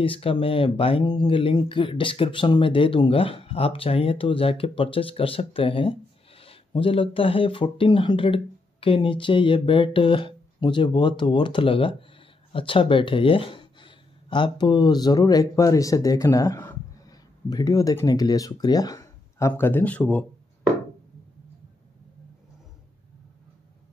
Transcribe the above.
इसका मैं buying link description में दे दूंगा, आप चाहिए तो जाके परचेज कर सकते हैं। मुझे लगता है 1400 के नीचे ये बैट मुझे बहुत वर्थ लगा, अच्छा बैट है ये। आप ज़रूर एक बार इसे देखना। वीडियो देखने के लिए शुक्रिया, आपका दिन शुभ हो।